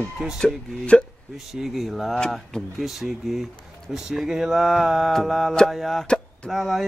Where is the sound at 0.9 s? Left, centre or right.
Left.